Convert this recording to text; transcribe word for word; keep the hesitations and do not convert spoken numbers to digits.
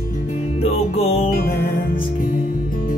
No golden skin.